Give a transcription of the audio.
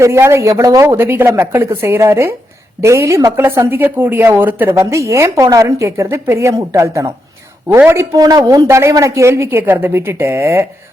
தெரியாத எவ்வளவோ உதவிகளை மக்களுக்கு செய்யறாரு. டெய்லி மக்களை சந்திக்கக்கூடிய ஒருத்தர் வந்து ஏன் போனாருன்னு கேட்கறது பெரிய முட்டாள்தனம். ஓடி போன உன் தலைவனை கேள்வி கேட்கறத விட்டுட்டு.